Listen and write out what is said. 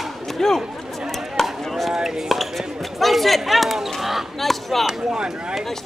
You. Bounce it. Nice drop. One, right? Nice.